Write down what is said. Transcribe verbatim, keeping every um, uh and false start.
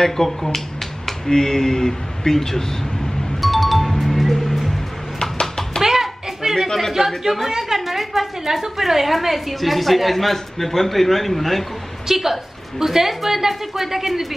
De coco y pinchos. Vean, esperen, esperen, yo, yo voy a ganar el pastelazo, pero déjame decir unas Sí, sí, sí, es más, ¿me pueden pedir una limonada de coco? Chicos, ustedes pueden darse cuenta que en el